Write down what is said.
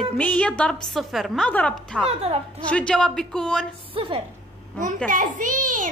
100 ضرب صفر، ما ضربتها. ما ضربتها. شو الجواب بيكون؟ صفر. ممتازين.